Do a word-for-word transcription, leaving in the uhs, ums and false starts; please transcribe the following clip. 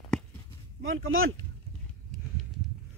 Come on, come on.